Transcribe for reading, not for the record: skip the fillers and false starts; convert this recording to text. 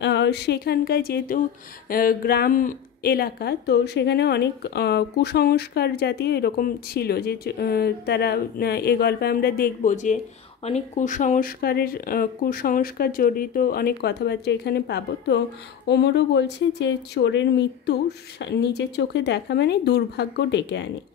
সেখানকার যেহেতু গ্রাম এলাকা, তো সেখানে অনেক কুসংস্কার জাতীয় এরকম ছিল যে তারা এ গল্পে আমরা দেখব যে অনেক কুসংস্কার জড়িত অনেক কথাবার্তা এখানে পাবো। তো ওমরও বলছে যে চোরের মৃত্যু নিজের চোখে দেখা মানে দুর্ভাগ্য ডেকে আনে।